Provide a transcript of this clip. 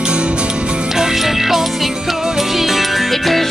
Faut que je pense écologie et que